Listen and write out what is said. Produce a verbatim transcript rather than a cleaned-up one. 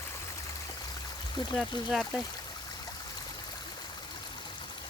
รุดรัดรุดรัดเลย